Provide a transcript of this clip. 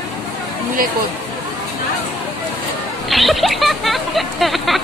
Yung likod.